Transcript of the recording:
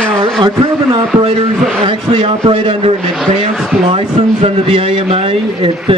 Our turbine operators actually operate under an advanced license under the AMA. It